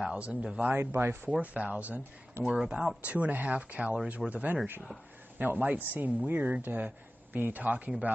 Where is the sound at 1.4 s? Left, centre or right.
Right.